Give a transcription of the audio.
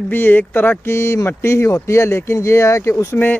भी एक तरह की मिट्टी ही होती है, लेकिन ये है कि उसमें।